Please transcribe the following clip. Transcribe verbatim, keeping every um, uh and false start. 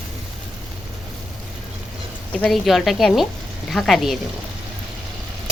এবার এই জলটাকে আমি ঢাকা দিয়ে দেব।